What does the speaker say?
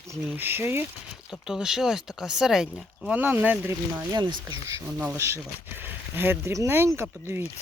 Крупнющої. Тобто лишилась така середня. Вона не дрібна. Я не скажу, що вона лишилась геть дрібненька. Подивіться.